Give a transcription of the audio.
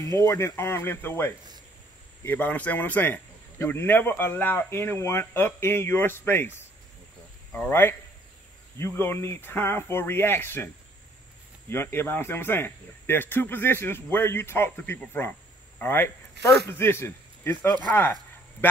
More than arm length away. Everybody understand what I'm saying? You would never allow anyone up in your space. Okay. All right? You gonna need time for reaction. Everybody understand what I'm saying? Yeah. There's two positions where you talk to people from. All right? First position is up high.